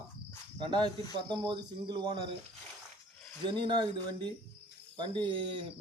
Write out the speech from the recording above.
2019, single owner, ஜெனினா இது வண்டி. வண்டி.